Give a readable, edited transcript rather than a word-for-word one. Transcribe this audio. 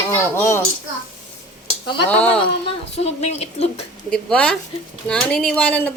Oo. Mama, tama na mama. Sunog na yung itlog. Di ba? Naniniwala na.